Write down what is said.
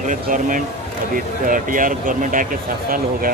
Congress government, अभी TRS government आके 7 साल हो गया।